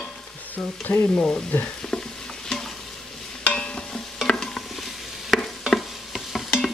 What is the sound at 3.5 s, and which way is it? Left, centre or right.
Stir, centre.